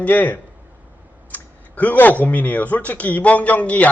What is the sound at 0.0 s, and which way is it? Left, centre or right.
A man's voice, left.